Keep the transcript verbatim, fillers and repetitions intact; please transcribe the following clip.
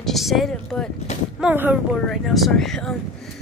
Just said, but I'm on a hoverboard right now, sorry. Um.